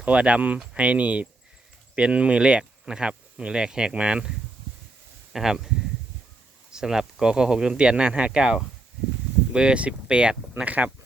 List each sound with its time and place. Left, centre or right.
0.0 s speech: right
10.7 s speech: right